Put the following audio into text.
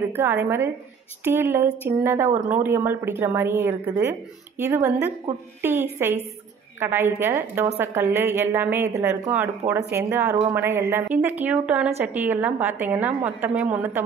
இருக்குது. அதே மாதிரி ஸ்டீலில் சின்னதாக ஒரு 100 ml பிடிக்கிற மாதிரியும் இருக்குது. இது வந்து குட்டி சைஸ் கடாய்கள், தோசைக்கல் எல்லாமே இதில் இருக்கும். அடுப்போடு சேர்ந்து அருவமனை எல்லாமே. இந்த க்யூட்டான சட்டிகள்லாம் பார்த்தீங்கன்னா மொத்தமே 350.